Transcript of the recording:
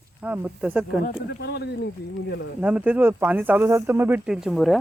हां, मग तसं कंटिन्यू. परवा गेली होती उद्याला. नाही, मग तेच बोल, पाणी चालू झालं तर मग भेटतील चिंबोऱ्या.